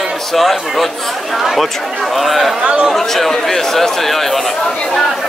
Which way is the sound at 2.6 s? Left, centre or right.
Right.